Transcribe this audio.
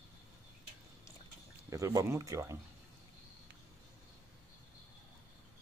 Để tôi bấm một kiểu ảnh.